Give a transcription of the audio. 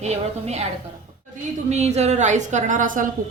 हे एवढं तुम्ही ॲड करा. कधी तुम्ही जर राईस करणार असाल.